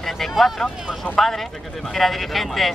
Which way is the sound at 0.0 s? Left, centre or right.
Centre.